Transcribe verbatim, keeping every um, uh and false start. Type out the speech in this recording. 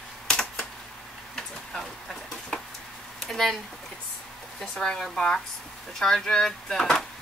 That's it. Oh, that's it. And then it's just a regular box. The charger, the